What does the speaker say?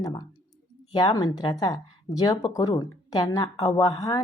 नमः या मंत्राचा जप करून त्यांना आवाहन.